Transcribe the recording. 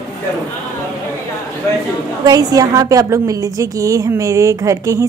Guys यहाँ पे आप लोग मिल लीजिए कि ये मेरे घर के ही।